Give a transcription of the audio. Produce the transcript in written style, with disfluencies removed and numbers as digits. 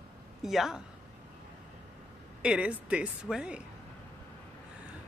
Yeah, it is this way.